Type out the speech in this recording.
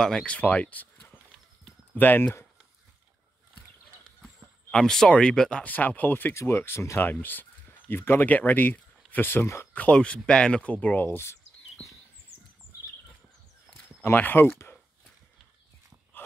That next fight, then I'm sorry, but that's how politics works sometimes. You've got to get ready for some close bare-knuckle brawls. And I hope